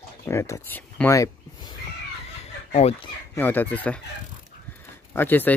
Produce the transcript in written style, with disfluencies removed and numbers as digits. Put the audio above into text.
Ia uitați, mai e. Uite, ia uitați asta. Acesta.